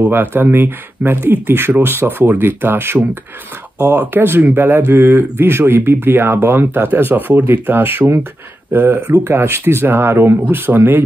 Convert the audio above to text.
Tenni, mert itt is rossz a fordításunk. A kezünkbe levő Vizsolyi Bibliában, tehát ez a fordításunk, Lukács 13:24.